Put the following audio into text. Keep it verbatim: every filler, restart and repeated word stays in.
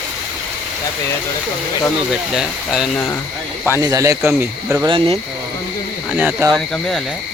त्या फेऱ्या थोडं कमी. कमी भेटलं, कारण अं, पाणी झालंय कमी, बरोबर आहे नील? आणि आता पाणी कमी झालंय.